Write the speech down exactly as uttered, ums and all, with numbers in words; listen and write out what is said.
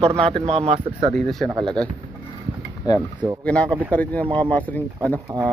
Motor natin mga master, sa dito siya nakalagay. Ayan. So kinakabit na rin yung mga master yung ano, uh,